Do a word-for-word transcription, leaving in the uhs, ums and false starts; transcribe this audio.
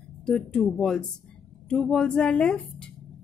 So two balls, two balls are left.